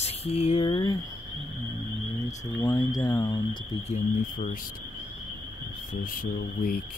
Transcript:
Here, I'm ready to wind down to begin the first official week.